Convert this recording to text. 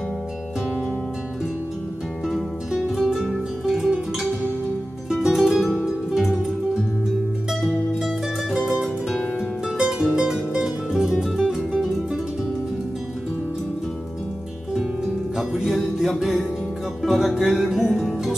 Gabriel de América, para que el mundo